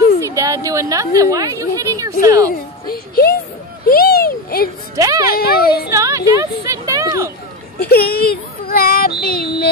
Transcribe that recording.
I see Dad doing nothing. Why are you hitting yourself? Dad, no, he's not. Dad's sitting down. He's slapping me.